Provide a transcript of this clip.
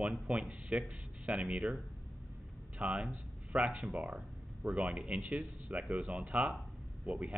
1.6 centimeter times fraction bar. We're going to inches, so that goes on top. What we